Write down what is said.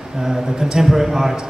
The contemporary art.